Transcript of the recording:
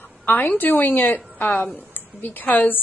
I'm doing it because